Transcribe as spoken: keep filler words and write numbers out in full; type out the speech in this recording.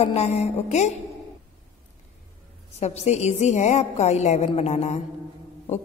करना है। ओके, सबसे इजी है आपका इलेवन बनाना।